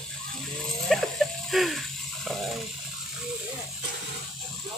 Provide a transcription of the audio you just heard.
โอ้ย